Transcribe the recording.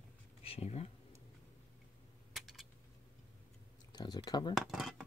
Shaver. It has a cover.